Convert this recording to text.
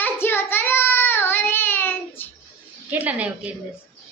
જેવો colour orange. કેટલા ને આવ્યો કેરલેસ?